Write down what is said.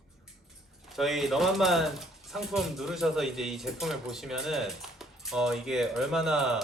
저희 너만만 상품 누르셔서 이제 이 제품을 보시면은 이게 얼마나